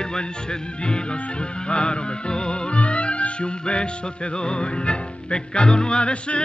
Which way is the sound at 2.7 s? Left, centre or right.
Left.